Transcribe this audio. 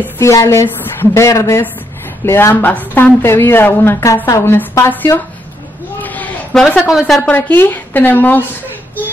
Artificiales verdes le dan bastante vida a una casa, a un espacio. Vamos a comenzar por aquí. Tenemos